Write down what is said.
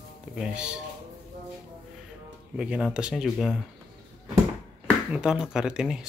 Tuh guys, bagian atasnya juga entahlah karet ini.